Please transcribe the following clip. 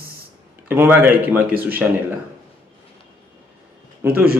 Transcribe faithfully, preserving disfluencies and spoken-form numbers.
E bon bagay ki manke sou chanèl la. M toujou.